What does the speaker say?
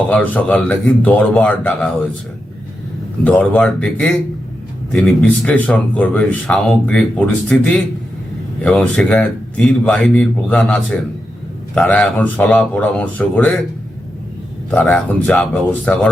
সকাল সকাল নাকি দরবার ডাকা হয়েছে। দরবার ডেকে তিনি বিশ্লেষণ করবেন সামগ্রিক পরিস্থিতি, এবং সেখানে তিন বাহিনীর প্রধান আছেন, তারা এখন সলা পরামর্শ করে তারা এখন যা ব্যবস্থা করা।